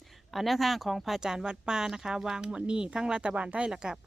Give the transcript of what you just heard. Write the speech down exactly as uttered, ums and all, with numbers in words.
เอาแนวทางของพระอาจารย์วัดป่านะคะ วางงวดนี้ทั้งรัฐบาลไทยและกับ